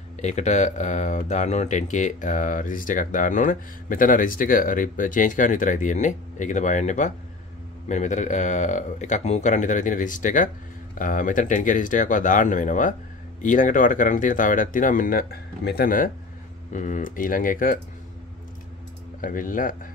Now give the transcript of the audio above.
ඒකට දාන්න ඕන 10K resistor එකක් දාන්න ඕන. මෙතන රෙසිස්ටර් එක චේන්ජ් කරන්න විතරයි තියෙන්නේ. ඒකද බය වෙන්න එපා. මෙන්න මෙතන එකක් මූව් කරන්න විතරයි තියෙන රෙසිස්ටර් එක. මෙතන 10K resistor එකක් ඔයා දාන්න වෙනවා. ඊළඟට ඔයාලට කරන්න තියෙන තව වැඩක් තියෙනවා. මෙන්න මෙතන ඊළඟ එක ඇවිල්ලා.